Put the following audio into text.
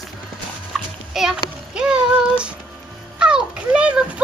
Here goes. Oh, clever.